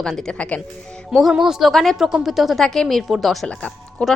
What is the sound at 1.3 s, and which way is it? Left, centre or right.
Speech, centre.